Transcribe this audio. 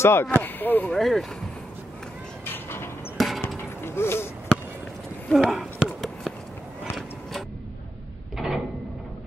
Suck. Oh, right here.